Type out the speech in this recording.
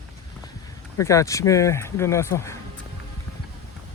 이렇게 아침에 일어나서.